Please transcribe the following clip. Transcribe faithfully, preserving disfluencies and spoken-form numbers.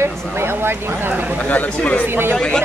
May awarding kami. Akala ko Sino yung